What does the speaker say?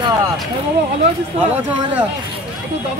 হ্যাঁ বাবা, ভালো আছিস তো? ভালো আছো দাদা? তো দাদা।